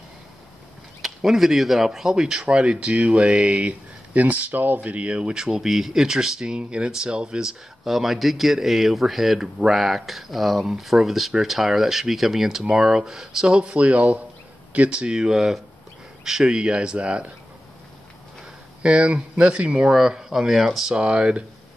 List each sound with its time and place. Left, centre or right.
1.0 s speech: centre
18.8 s speech: centre
21.0 s speech: centre